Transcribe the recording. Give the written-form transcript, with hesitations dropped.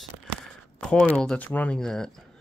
Coil that's running that.